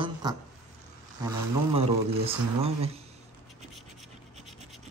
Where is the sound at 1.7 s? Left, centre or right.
Centre.